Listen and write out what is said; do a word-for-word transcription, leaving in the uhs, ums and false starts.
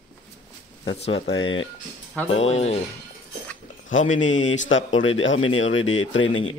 That's what I. Oh. How many staff already? How many already training?